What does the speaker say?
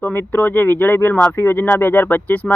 તો મિત્રો, જે વીજળી બિલ માફી યોજના 2025માં.